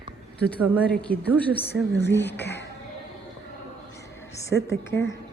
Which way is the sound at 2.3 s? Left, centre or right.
Left.